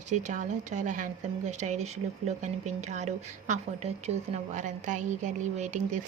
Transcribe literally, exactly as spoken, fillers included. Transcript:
చాలా చాలా హ్యాండ్సమ్గా స్టైలిష్ లుక్లో కనిపించారు. ఆ ఫొటోస్ చూసిన వారంతా ఈగర్లీ వెయిటింగ్.